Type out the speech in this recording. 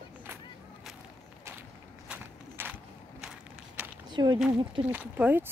Сегодня никто не купается.